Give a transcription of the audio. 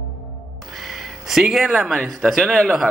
Siguen las manifestaciones de los